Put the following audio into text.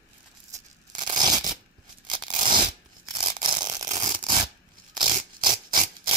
(no speech)